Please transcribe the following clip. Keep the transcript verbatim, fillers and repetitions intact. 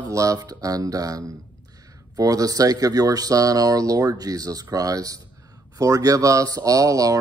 Left undone. For the sake of your Son, our Lord Jesus Christ, forgive us all our